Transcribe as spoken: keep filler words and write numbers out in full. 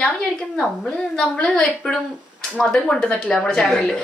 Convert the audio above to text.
ഞാൻ വിചാരിക്കുന്നത് നമ്മള് നമ്മള് എപ്പോഴും മതം കൊണ്ടുവന്നിട്ടില്ല നമ്മുടെ ചാനലിൽ.